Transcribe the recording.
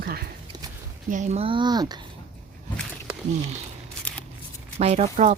ค่ะ ใหญ่มาก นี่ ใบรอบๆ